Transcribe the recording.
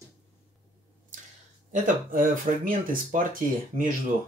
Это фрагмент из партии между